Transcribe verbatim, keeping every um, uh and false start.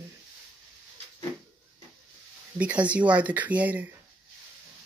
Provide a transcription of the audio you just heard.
Because you are the creator.